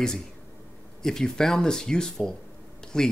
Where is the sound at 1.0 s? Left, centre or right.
Centre.